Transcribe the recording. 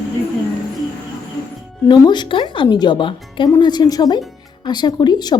নমস্কার, আমি জবা। কেমন আছেন সবাই? আশা করি সবাই।